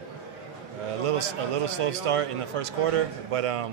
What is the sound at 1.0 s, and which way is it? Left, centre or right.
A man's voice, right.